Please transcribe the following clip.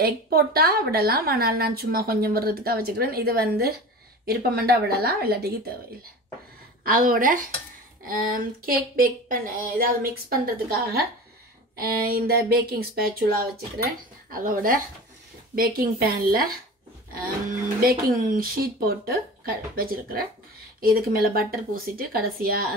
Egg போட்டால் விடலாம், ஆனால் நான் சும்மா கொஞ்சம் விடுறதுக்காக வச்சுக்கிறேன். இது வந்து விருப்பமண்டா விடலாம், இல்லாட்டிக்கு தேவையில்லை. அதோட கேக் பேக் பண்ண ஏதாவது மிக்ஸ் பண்ணுறதுக்காக இந்த பேக்கிங் ஸ்பேச்சுலா வச்சுக்கிறேன். அதோட பேக்கிங் பேனில் பேக்கிங் ஷீட் போட்டு வச்சுருக்கிறேன். இதுக்கு மேலே பட்டர் பூசிட்டு கடைசியாக.